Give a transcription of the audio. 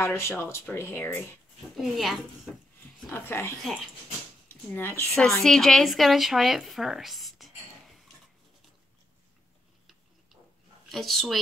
Outer shell, it's pretty hairy. Yeah. Okay. Okay. Next. So CJ's gonna try it first. It's sweet.